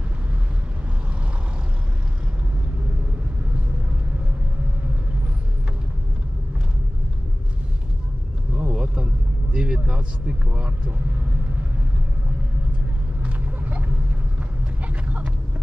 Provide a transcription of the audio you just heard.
Ну вот он, 19-й квартал.